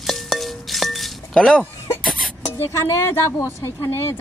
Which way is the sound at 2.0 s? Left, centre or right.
Centre.